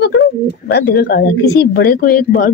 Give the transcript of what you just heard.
पकड़ूं? बड़ा दिल कर रहा है किसी बड़े को एक बार।